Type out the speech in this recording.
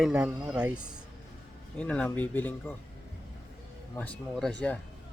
Thailand na rice. Yun na lang bibiling ko. Mas mura siya.